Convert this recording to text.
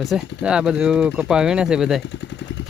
છે. આ બધું કપા વીણે છે બધા.